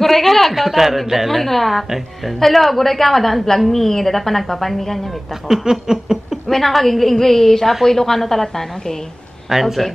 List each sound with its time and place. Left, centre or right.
0.0 s a woman's voice: centre
1.4 s a woman's voice: centre
5.5 s laughter: centre
6.5 s a woman's voice: centre
9.5 s laughter: centre